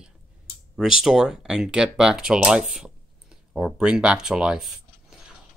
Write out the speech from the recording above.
Restore and get back to life, or bring back to life.